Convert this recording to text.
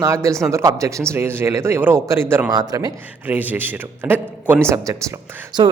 నాకు తెలిసినంతవరకు objections raise చేయలేదు, ఎవరో ఒక్కరిద్దరు మాత్రమే రేజ్ చేసారు, అంటే కొన్ని సబ్జెక్ట్స్లో. సో.